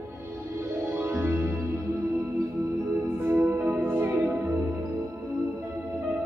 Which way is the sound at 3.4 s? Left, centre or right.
Centre.